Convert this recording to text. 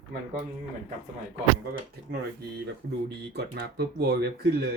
มันก็เหมือนกับสมัยก่อนมันก็แบบเทคโนโลยีแบบดูดีกดมาปุ๊บเว็บขึ้นเลย